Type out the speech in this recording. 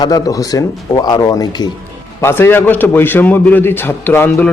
সাদাত হোসেন ও আরও অনেকেই। 5ই আগস্ট বৈষম্য বিরোধী ছাত্র আন্দোলন।